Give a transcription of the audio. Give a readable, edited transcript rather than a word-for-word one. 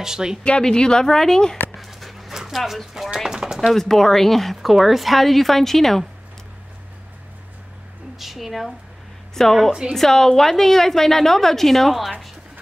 Ashley. Gabby, do you love riding? That was boring. That was boring, of course. How did you find Chino? Chino. So one thing you guys might not know about Chino. Actually.